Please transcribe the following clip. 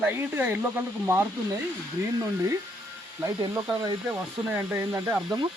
లైట్గా ఎల్లో కలర్కి మారుతున్నాయి. గ్రీన్ నుండి light yellow colour అయితే వస్తున్నాయి. అంటే ఏంటంటే అర్థము.